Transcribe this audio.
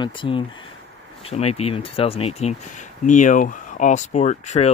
Actually, it might be even 2018 Neo Allsport Trail